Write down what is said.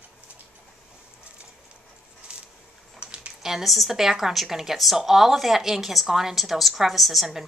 And this is the background you're going to get. So all of that ink has gone into those crevices and been